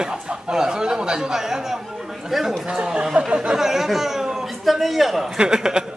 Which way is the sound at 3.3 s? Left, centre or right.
Right.